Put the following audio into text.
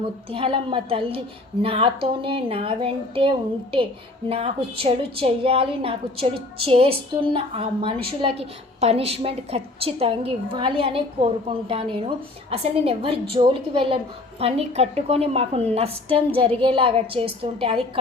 ముత్యాలమ్మ తల్లి నాతోనే నా వెంటే ఉంటే నాకు చెడు చెయ్యాలి, నాకు చెడు చేస్తున్న ఆ మనుషులకి పనిష్మెంట్ ఖచ్చితంగా ఇవ్వాలి అని కోరుకుంటా నేను. అసలు నేను ఎవరి జోలికి వెళ్ళను. పని కట్టుకొని మాకు నష్టం జరిగేలాగా చేస్తుంటే అది.